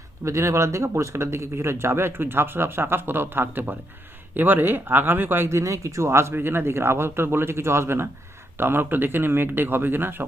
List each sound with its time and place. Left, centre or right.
0.3 s speech: right